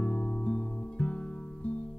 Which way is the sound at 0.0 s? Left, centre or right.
Left.